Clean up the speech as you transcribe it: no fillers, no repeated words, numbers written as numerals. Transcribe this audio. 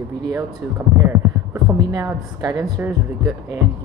Video to compare. But for me now, the Skydancer is really good, and